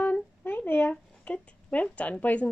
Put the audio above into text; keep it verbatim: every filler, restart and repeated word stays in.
Right there. Good. Well done, boys and